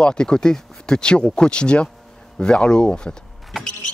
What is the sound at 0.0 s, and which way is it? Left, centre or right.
Speech, centre.